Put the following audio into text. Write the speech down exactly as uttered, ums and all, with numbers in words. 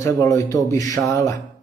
Trebalo je to biti šala.